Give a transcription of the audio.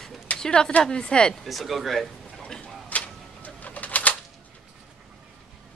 Shoot it off the top of his head. This'll go great.